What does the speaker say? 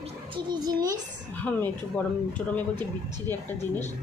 বিচ্ছিরি জিনিস। মেয়ে বড় ছোটো মেয়ে বলছে বিচ্ছিরি একটা জিনিস।